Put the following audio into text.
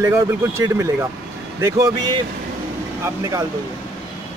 मिलेगा और बिल्कुल चिट मिलेगा। देखो अभी ये आप निकाल दो ये।